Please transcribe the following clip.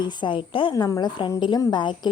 പീസായിട്ട് നമ്മൾ ഫ്രണ്ടിലും ബാക്കിലും.